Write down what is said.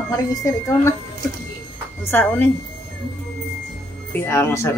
Maring Esther, ikaw na. Unsaon ni? Ang sa.